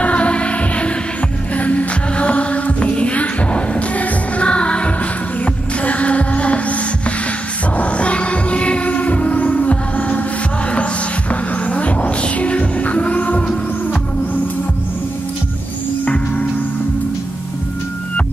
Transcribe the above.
You've been told the end is nigh. You tell us something new, forest from which you grew.